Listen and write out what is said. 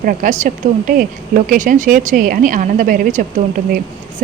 ప్రకాష్ చెప్తూ ఉంటే location share చేయి అని ఆనందభైరవి చెప్తూ ఉంటుంది.